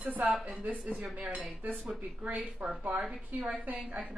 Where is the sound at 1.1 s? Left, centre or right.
Right.